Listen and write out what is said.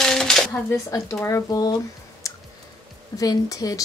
I have this adorable vintage